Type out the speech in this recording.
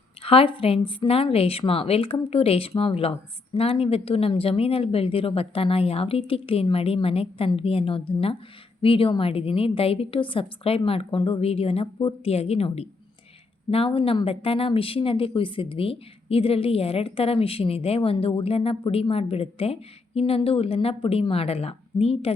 Hi friends, ನಾನು Reshma. Welcome to Reshma vlogs. ನಾನಿವತ್ತು ನಮ್ಮ ಜಮೀನಲ್ಲಿ ಬೆಳೆದಿರೋ ಭತ್ತನ ಯಾವ ರೀತಿ ಕ್ಲೀನ್ ಮಾಡಿ ಮನೆಗೆ ತಂದ್ವಿ ಅನ್ನೋದನ್ನು ವೀಡಿಯೋ ಮಾಡಿದ್ದೀನಿ. ದಯವಿಟ್ಟು ಸಬ್ಸ್ಕ್ರೈಬ್ ಮಾಡಿಕೊಂಡು ವೀಡಿಯೋನ ಪೂರ್ತಿಯಾಗಿ ನೋಡಿ. ನಾವು ನಮ್ಮ ಭತ್ತನ ಮಿಷಿನಲ್ಲಿ ಕುಯ್ಸಿದ್ವಿ. ಇದರಲ್ಲಿ ಎರಡು ಥರ ಮಿಷಿನ್ ಇದೆ. ಒಂದು ಹುಲ್ಲನ್ನು ಪುಡಿ ಮಾಡಿಬಿಡುತ್ತೆ, ಇನ್ನೊಂದು ಹುಲ್ಲನ್ನು ಪುಡಿ ಮಾಡಲ್ಲ. ನೀಟಾಗಿ.